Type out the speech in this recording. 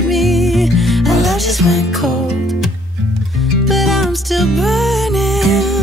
Me, my love just went cold, but I'm still burning.